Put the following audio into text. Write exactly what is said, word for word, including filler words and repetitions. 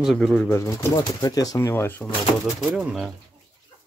Заберу, ребят, в инкубатор, хотя я сомневаюсь, что она оплодотворенная.